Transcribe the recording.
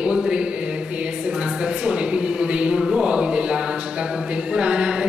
Oltre che essere una stazione, quindi uno dei non luoghi della città contemporanea, è